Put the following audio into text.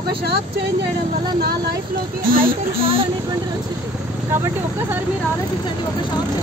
ఒక shop change చేయడం వల్ల నా లైఫ్లోకి ఐటెం కార్ అనేటువంటిది వచ్చింది. కాబట్టి ఒక్కసారి మీరు ఆలోచించండి, ఒక షాప్.